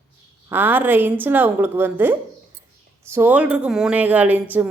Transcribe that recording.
6.5 இன்ச்சில் உங்களுக்கு வந்து ஷோல்டருக்கு 3.25 இன்ச்சு.